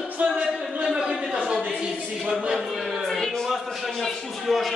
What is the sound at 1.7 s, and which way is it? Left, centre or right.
Speech, centre.